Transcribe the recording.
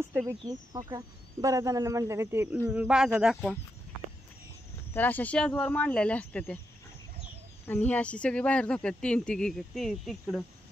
मस्तपैकी. हो का, बऱ्याच जणांना म्हटलेलं ते बाजा दाखवा. तर अशा शेजवार मांडलेल्या असतात त्या आणि ही अशी सगळी बाहेर झोपतात, तीन तिघी ते तिकडं.